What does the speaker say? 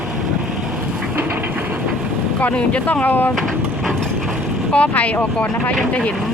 ก่อนอื่นจะต้องเอา กอไผ่ออกก่อนนะคะ ยังจะเห็น